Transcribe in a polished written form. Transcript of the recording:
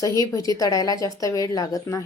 ही भजी तळायला जास्त वेळ लागत नाही.